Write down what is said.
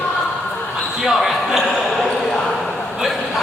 มันเขี้ยวไง เฮ้ย